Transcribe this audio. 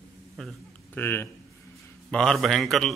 Okay, बाहर भयंकर।